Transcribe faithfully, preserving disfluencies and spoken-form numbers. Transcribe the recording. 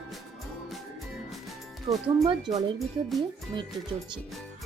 প্রথমবার জলের ভিতর দিয়ে মেট্রো চড়ছি।